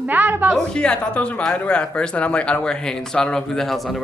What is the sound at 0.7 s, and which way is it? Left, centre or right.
A man's voice, centre.